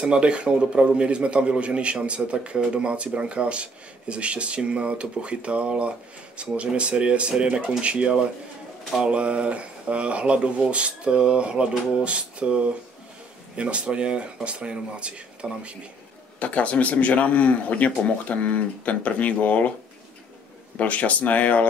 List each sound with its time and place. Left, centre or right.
0.0 s a man's voice: right
16.3 s a man's voice: left
20.7 s a man's voice: left